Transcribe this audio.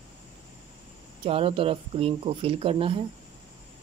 चारों तरफ क्रीम को फिल करना है।